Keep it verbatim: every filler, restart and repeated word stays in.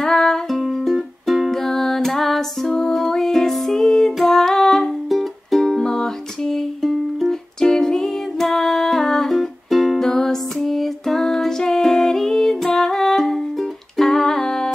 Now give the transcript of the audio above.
Gana suicida, morte divina, doce tangerina.